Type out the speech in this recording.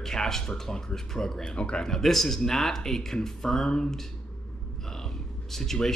Cash for Clunkers program. Okay. Now, this is not a confirmed situation.